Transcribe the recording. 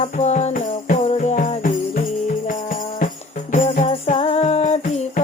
आपण कोरड्या विहिरीला. जगासाठी.